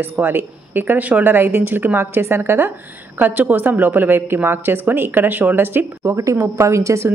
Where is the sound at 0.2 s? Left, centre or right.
Right.